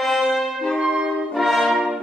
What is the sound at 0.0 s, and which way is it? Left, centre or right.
Brass instrument, centre.